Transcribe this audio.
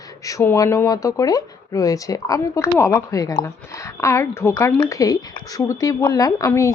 শোয়ানো মতো করে রয়েছে। আমি প্রথমে অবাক হয়ে গেলাম। আর ঢোকার মুখেই শুরুতেই বললাম আমি।